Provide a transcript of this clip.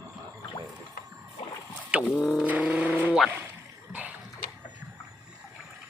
จวด